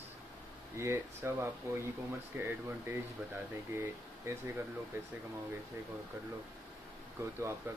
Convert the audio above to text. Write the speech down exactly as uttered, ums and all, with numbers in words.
ये सब आपको ई कॉमर्स के एडवांटेज बताते हैं कि ऐसे कर लो पैसे कमाओगे, ऐसे कर लो को तो आपका।